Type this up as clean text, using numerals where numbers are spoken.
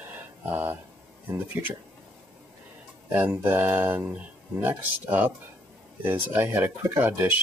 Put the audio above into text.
in the future. And then next up is I had a quick audition.